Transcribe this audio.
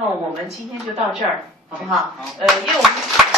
那我们今天就到这儿，好不好？因为我们。